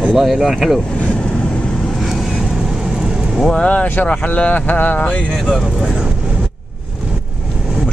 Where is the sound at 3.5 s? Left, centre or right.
Left.